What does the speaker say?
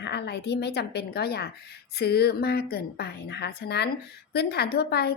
อะไรที่ไม่จำเป็นก็อย่าซื้อมากเกินไปนะคะ ฉะนั้นพื้นฐานทั่วไป